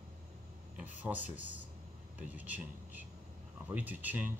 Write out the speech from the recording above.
enforces that you change. And for you to change,